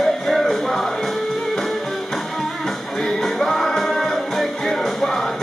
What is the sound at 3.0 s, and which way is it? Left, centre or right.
Music, centre.